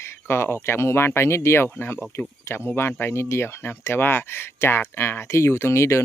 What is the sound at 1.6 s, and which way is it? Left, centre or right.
Speech, left.